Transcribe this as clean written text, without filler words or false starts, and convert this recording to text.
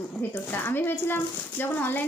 ভেতরটা। আমি ভেবেছিলাম যখন অনলাইন।